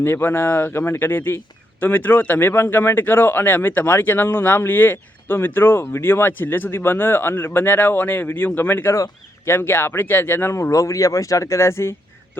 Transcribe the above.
એમને પણ કમેન્ટ કરી હતી. તો મિત્રો, તમે પણ કમેન્ટ કરો અને અમે તમારી ચેનલનું નામ લઈએ. તો મિત્રો, વિડીયોમાં છેલ્લે સુધી બન્યા રહો અને વિડીયો કમેન્ટ કરો, કેમ કે આપણી ચેનલમાં વ્લોગ વિડીયો આપણે સ્ટાર્ટ કર્યા છે. તો.